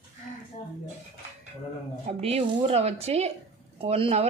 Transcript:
அப்படியே ஊற வச்சு 1 ஹவர்.